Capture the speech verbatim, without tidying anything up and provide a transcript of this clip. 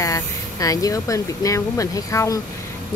À, như ở bên Việt Nam của mình hay không.